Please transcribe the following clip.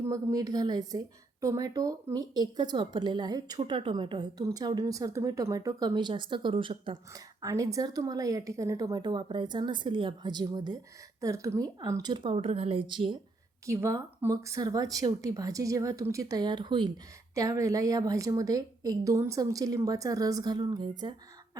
मग मीठ घालायचे. टोमॅटो मी एकच वापरलेला आहे, छोटा टोमॅटो आहे. तुमच्या आवडीनुसार तुम्ही टोमॅटो कमी जास्त करू शकता. आणि जर तुम्हाला या ठिकाणी टोमॅटो वापरायचा नसेल या भाजीमध्ये तर तुम्ही आमचूर पावडर घालायची आहे, किंवा मग सर्वात शेवटी भाजी जेव्हा तुमची तयार होईल त्यावेळेला या भाजीमध्ये 1-2 चमचे लिंबाचा रस घालून घ्यायचा.